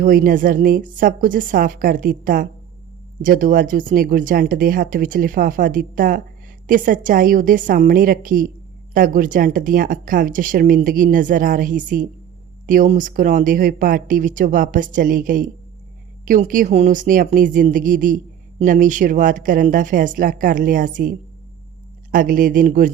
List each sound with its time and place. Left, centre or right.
0.0 s speech: right
22.1 s speech: right